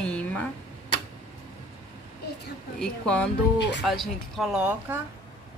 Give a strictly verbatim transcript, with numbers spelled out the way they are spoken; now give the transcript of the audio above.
Imã. E quando a gente coloca.